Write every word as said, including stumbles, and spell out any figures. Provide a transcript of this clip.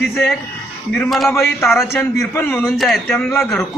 तिचे एक निर्मलाबाई ताराचंद बिरपन म्हणून जे आहेत, त्यांना घरकुल.